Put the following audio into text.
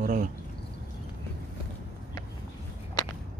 Ora.